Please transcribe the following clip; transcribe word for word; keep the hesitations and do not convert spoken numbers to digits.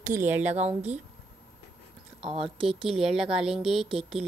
की लेयर लगाऊंगी और केक की लेयर लगा लेंगे। केक की।